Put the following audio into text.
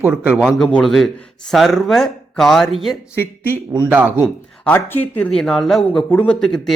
பொருட்கள் வாங்கும் பொழுது சர்வ காரிய சித்தி உண்டாகும். அட்சய திருதிய நாளில் உங்கள் குடும்பத்துக்கு.